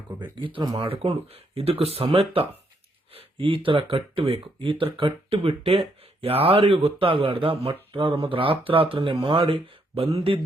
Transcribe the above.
ಮಾಡ್ಕೋಬೇಕು. ಈ ಥರ ಮಾಡಿಕೊಂಡು ಇದಕ್ಕೂ ಸಮೇತ ಈ ಥರ ಕಟ್ಟಬೇಕು. ಈ ಥರ ಕಟ್ಟಿಬಿಟ್ಟೆ ಯಾರಿಗೂ ಗೊತ್ತಾಗಲಾರ್ದ ಮಟ್ಟ ಮತ್ತು ರಾತ್ರಾತ್ರನೇ ಮಾಡಿ ಬಂದಿದ್ದ.